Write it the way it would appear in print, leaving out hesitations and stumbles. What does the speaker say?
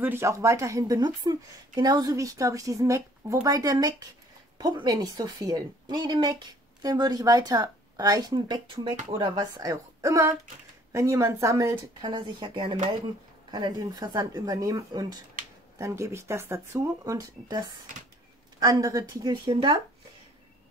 Würde ich auch weiterhin benutzen. Genauso wie ich, glaube ich, diesen MAC, wobei der MAC pumpt mir nicht so viel. Nee, den MAC, den würde ich weiter reichen. Back to MAC oder was auch immer. Wenn jemand sammelt, kann er sich ja gerne melden, kann er den Versand übernehmen und dann gebe ich das dazu und das andere Tiegelchen da.